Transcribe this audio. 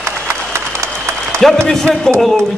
Я тобі швидко голову.